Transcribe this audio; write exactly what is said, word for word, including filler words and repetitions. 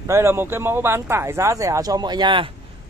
Đây là một cái mẫu bán tải giá rẻ cho mọi nhà.